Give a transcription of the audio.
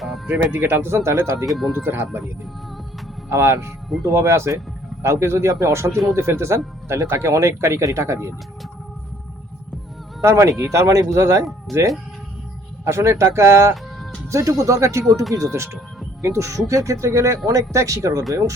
প্রেমের দিকে টানতে চান, তাহলে তার দিকে বন্ধুত্বের হাত বাড়িয়ে দিন। আবার উল্টোভাবে আছে, কাউকে যদি আপনি অশান্তির মধ্যে ফেলতে চান, তাহলে তাকে অনেক কারি কারি টাকা দিয়ে দিন। তার মানে কি? তার মানে বোঝা যায় যে আসলে টাকা যেটুকু দরকার ঠিক ওইটুকুই যথেষ্ট, কিন্তু সুখের ক্ষেত্রে গেলে অনেক ত্যাগ স্বীকার করতে হবে এবং।